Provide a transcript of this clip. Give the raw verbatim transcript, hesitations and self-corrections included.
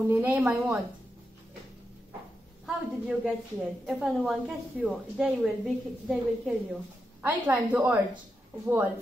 Only name I want. How did you get here? If anyone catches you, they will be they will kill you. I climbed the arch wall.